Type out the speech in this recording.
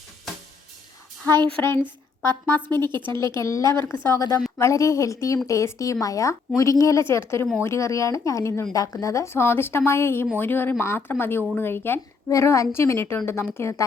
Hi friends, Padmas mini കിച്ചണിലേക്ക് എല്ലാവർക്കും സ്വാഗതം. വളരെ ഹെൽത്തിയും ടേസ്റ്റിയുമായ മുരിങ്ങയില ചേർത്തൊരു മോരുകറിയാണ് ഞാനിന്ന് ഉണ്ടാക്കുന്നത്. സ്വാദിഷ്ടമായ ഈ മോരുകറി മാത്രം മതി ഊണ് കഴിക്കാൻ. വെറും 5 മിനിറ്റ് കൊണ്ട് നമുക്കിത്.